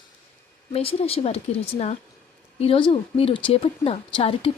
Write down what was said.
మేషరాశి వారికి ఈరోజు మీరు చేపట్టిన చారిటీ